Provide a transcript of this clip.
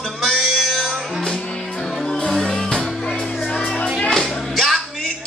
The man got me.